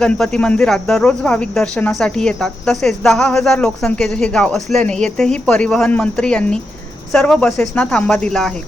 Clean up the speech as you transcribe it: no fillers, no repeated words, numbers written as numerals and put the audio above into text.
गणपती मंदिरात दररोज भाविक दर्शनासाठी येतात. तसेच 10,000 लोकसंख्येचे हे गाव असल्याने येथेही परिवहन मंत्री यांनी सर्व बसेसना थांबा दिला आहे.